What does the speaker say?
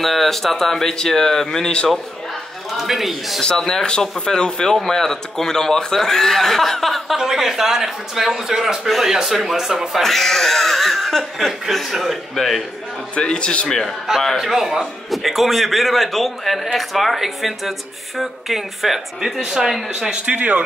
Staat daar een beetje monies op. Monies. Er staat nergens op verder hoeveel, maar ja, dat kom je dan wel achter. Ja, kom ik echt aan, echt voor €200 aan spullen? Ja, sorry man, het staat maar €5. Kut, sorry. Nee, het ietsjes meer. Ah, maar dankjewel man. Ik kom hier binnen bij Don en echt waar, ik vind het fucking vet. Dit is zijn studio.